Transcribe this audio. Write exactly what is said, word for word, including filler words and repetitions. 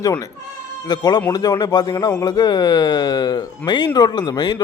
உடனே இந்த குளம் முடிஞ்ச உடனே பார்த்தீங்கன்னா உங்களுக்கு மெயின் ரோட்லேருந்து மெயின்.